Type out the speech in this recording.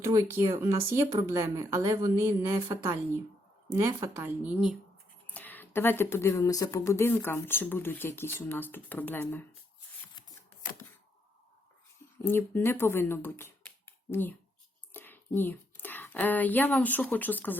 Тройки у нас є проблеми, але вони не фатальні. Не фатальні, ні. Давайте подивимося по будинкам, чи будуть якісь у нас тут проблеми. Ні, не повинно бути. Ні. Ні. Я вам що хочу сказати.